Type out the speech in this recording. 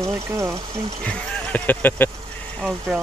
Let go. Thank you. I was barely.